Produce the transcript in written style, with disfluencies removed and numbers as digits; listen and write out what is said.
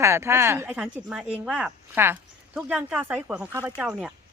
ค่ะ ถ้า ชีอธิษฐานจิตมาเองว่า ค่ะ ทุกย่างก้าวซ้ายขวาของข้าพเจ้าเนี่ย